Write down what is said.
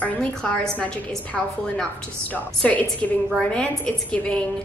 Only Clara's magic is powerful enough to stop. So it's giving romance, it's giving